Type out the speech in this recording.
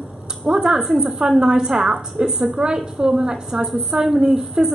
While dancing's a fun night out, it's a great form of exercise with so many physical